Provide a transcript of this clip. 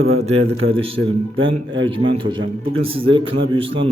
Merhaba değerli kardeşlerim, ben Ercüment Hocam. Bugün sizlere kına büyüsünü